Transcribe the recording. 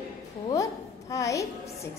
4 5 6।